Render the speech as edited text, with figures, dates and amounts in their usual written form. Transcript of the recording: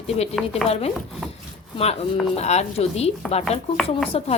বেটে নিতে পারবেন। আর যদি বাটার খুব সমস্যা থাকে।